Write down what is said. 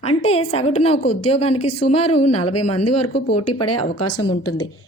అంటే సగటున ఒక ఉద్యోగానికి సుమారు 40 మంది వరకు పోటీ పడే అవకాశం ఉంటుంది.